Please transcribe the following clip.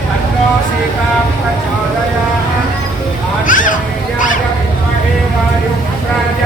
తన్నో సీతా ప్రచోదయాత్. ఆంజనేయాయ విద్మహే వాయుపుత్రాయ.